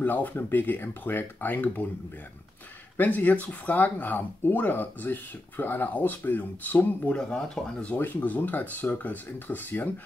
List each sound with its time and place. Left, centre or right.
0.0 s speech: left
3.0 s speech: left
7.2 s speech: centre
7.9 s speech: left